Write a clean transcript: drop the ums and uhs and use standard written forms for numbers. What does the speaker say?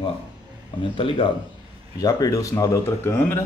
Ó, o equipamento tá ligado. Já perdeu o sinal da outra câmera.